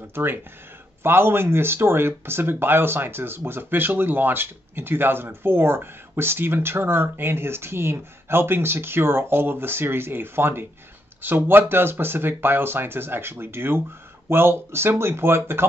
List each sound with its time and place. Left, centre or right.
0.1 s speech: right